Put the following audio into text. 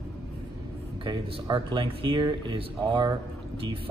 Okay, this arc length here is RD5.